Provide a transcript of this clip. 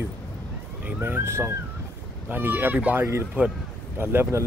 Amen. So I need everybody to put 11.